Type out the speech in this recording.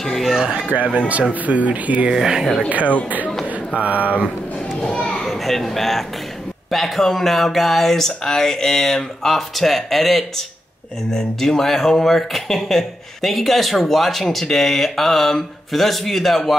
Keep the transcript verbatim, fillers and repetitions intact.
Grabbing some food here, got a Coke, um, and heading back. Back home now, guys. I am off to edit and then do my homework. Thank you guys for watching today. Um, for those of you that watch,